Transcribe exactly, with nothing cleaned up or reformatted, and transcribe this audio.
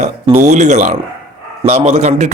നൂലുകളാണ്. നാം അത് കണ്ടിട്ടുണ്ട്.